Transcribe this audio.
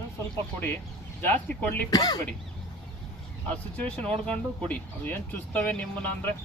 ಸ್ವಲ್ಪ ಕೊಡಿ, ಜಾಸ್ತಿ ಕೊಡ್ಲಿಕ್ಕೆ ಹೋಗ್ಬೇಡಿ. ಆ ಸಿಚುವೇಶನ್ ನೋಡ್ಕೊಂಡು ಕೊಡಿ. ಅದು ಏನು ಚುಚ್ತವೆ ನಿಮ್ಮನ್ನ ಅಂದರೆ.